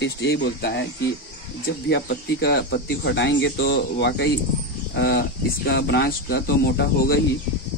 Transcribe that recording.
यही बोलता है कि जब भी आप पत्ती को हटाएंगे तो वाकई इसका ब्रांच का तो मोटा होगा ही।